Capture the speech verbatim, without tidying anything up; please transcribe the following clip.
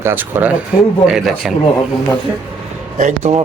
কাজ করা। Full body এই দেখেন। হবে ওনাতে একদম।